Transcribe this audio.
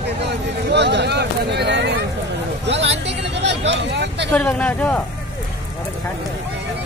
করবে না ওটা।